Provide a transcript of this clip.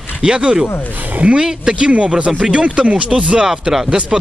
Я говорю, мы таким образом придем к тому, что завтра господа.